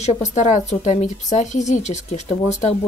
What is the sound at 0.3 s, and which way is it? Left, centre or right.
A woman's voice, left.